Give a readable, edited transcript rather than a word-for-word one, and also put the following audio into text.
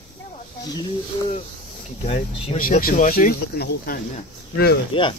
Okay, guys, she was looking the whole time, yeah. Really? Yeah.